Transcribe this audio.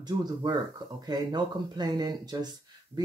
Do the work, okay? No complaining, just be.